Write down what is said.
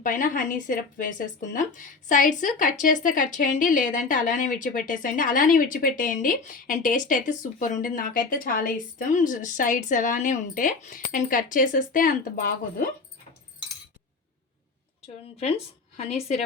పైన honey syrup వేసేసుకుందాం. Sides cut చేస్తే కట్ చేయండి, లేదంటే అలానే విడిచిపెట్టేసేయండి. అలానే విడిచిపెట్టేయండి. అండ్ టేస్ట్ అయితే సూపర్ ఉంటుంది. నాకైతే చాలా ఇష్టం సైడ్స్ అలానే ఉంటే. అండ్ కట్ చేసేస్తే అంత బాగోదు. చూడండి friends, honey syrup.